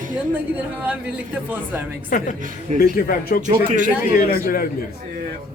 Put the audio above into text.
Yanına giderim, hemen birlikte poz vermek isterim. Peki efendim, çok teşekkür ederiz. İyi eğlenceler dileriz.